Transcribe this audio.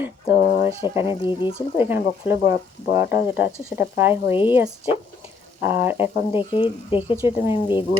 তো সেখানে দিয়ে দিয়েছিল। তো এখানে বকফুলের বড়াটা যেটা আছে সেটা প্রায় হয়েই আসছে। আর এখন দেখেছো তুমি বেগুন।